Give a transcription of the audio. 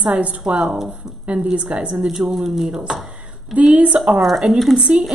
Size 12 and these guys and the Jewelloom needles. These are, and you can see